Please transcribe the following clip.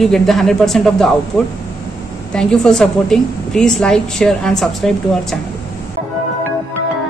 You get the 100% of the output. Thank you for supporting. Please like, share and subscribe to our channel.